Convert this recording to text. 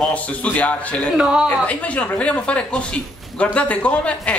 Mosse, studiarcele. No. E invece noi preferiamo fare così. Guardate come è.